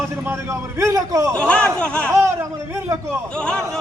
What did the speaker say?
మాదిగ అమర వీరులకు జోహార్, జోహార్. అమర వీరులకు. జోహార్.